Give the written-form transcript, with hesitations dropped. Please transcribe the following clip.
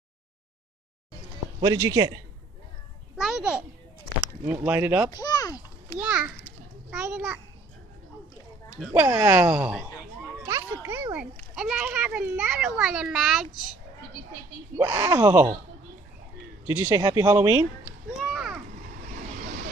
What did you get? Light it. Light it up? Yes. Yeah. Light it up. Wow. That's a good one. And I have another one in Madge. Wow. Did you say Happy Halloween? Yeah.